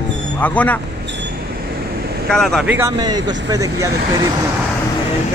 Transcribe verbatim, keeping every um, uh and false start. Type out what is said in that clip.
Αγώνα. Καλά τα πήγαμε, είκοσι πέντε χιλιάδες περίπου.